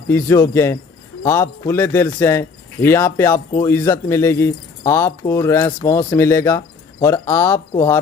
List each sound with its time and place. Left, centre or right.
0.1 s speech: centre